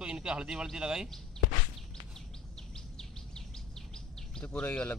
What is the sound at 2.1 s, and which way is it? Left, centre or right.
Bird vocalization, centre.